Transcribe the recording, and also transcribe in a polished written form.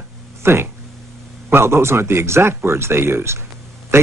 thing. Well, those aren't the exact words they use. They